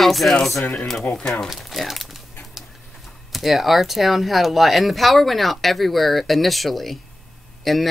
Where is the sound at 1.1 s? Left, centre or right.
Left.